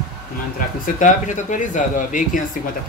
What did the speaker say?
Vamos entrar aqui no setup, já está atualizado, ó, B550.